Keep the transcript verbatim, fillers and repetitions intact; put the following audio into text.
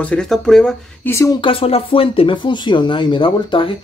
Hacer esta prueba y si en un caso la fuente me funciona y me da voltaje.